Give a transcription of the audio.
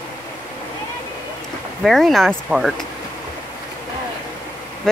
Very nice park.